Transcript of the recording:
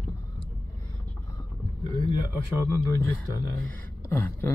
Elə aşağıdan dön get də, nə? Ah, dön.